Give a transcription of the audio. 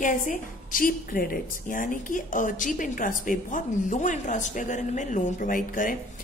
कैसे? Cheap credits, यानी कि चीप इंटरेस्ट पे, बहुत लो इंटरेस्ट पे अगर इनमें लोन प्रोवाइड करें।